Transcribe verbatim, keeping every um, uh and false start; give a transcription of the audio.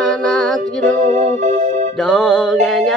なすぎる。道元。